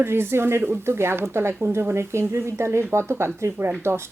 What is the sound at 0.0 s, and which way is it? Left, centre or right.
Speech, right.